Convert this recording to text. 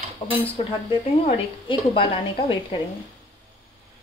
अब हम इसको ढक देते हैं और एक उबाल आने का वेट करेंगे।